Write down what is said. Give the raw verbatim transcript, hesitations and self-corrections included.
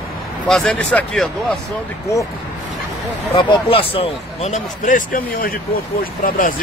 Fazendo isso aqui, ó, doação de coco para a população. Mandamos três caminhões de coco hoje para Brasília.